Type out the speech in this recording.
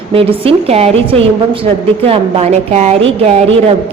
Medicine carry ചെയ്യുമ്പം ശ്രദ്ധിക്കുക അമ്പാനെ. കാരി Gary റബ്.